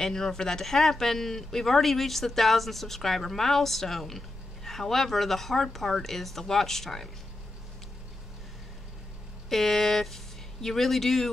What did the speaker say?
And in order for that to happen, we've already reached the 1,000 subscriber milestone. However, the hard part is the watch time. If you really do